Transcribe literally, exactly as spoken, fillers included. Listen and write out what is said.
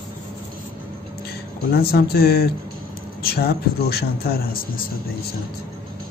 کلا سمت چپ روشنتر هست نسبت به این سمت.